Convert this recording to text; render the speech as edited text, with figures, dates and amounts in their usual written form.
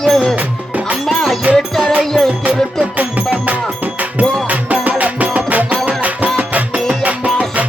அம்மா இருட்டறையில் திருட்டு கும்பமா, ஓ அங்காளம்மா, பொங்கவனத்தா கன்னியம்மா.